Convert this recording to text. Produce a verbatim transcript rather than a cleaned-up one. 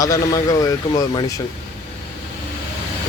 சாதாரணமாக இருக்கும் ஒரு மனுஷன்.